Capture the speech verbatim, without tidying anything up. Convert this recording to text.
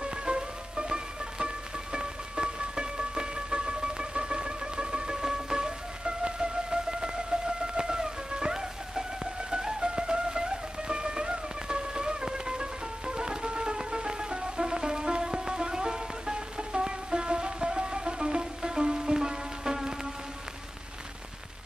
(no speech)